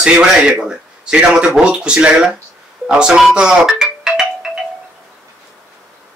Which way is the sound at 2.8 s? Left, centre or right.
Centre.